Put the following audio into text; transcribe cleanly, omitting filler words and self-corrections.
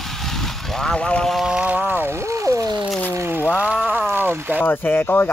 Wow wow wow wow wow wow. Wow, xe có.